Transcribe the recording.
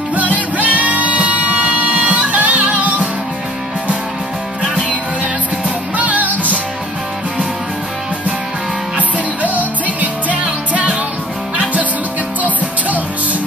Running round. I ain't asking for much. I said, love, take me downtown. I'm just looking for some touch.